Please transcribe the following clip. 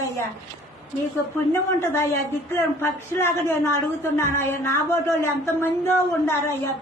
అయ్యా. నీకు పుణ్యం ఉంటుందయ్యా. దిక్కులేని పక్షిలాగా నేను అడుగుతున్నాను అయ్యా. నా బోటోళ్ళు ఎంతమందో ఉండారయ్యా.